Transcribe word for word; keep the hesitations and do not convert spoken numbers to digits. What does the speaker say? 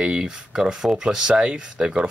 They've got a four plus save. They've got a